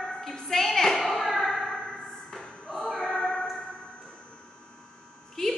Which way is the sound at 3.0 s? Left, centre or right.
Left.